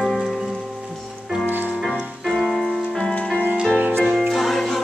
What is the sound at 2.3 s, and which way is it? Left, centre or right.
Music, centre.